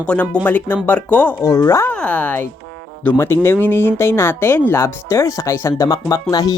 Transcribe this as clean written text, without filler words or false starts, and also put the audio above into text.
Ko nang bumalik ng barko. Alright! Dumating na yung hinihintay natin, lobster, saka isang damakmak na.